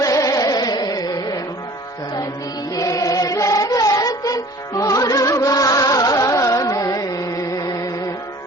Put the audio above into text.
வேணும் தனியேரகத்தின் முருகானே.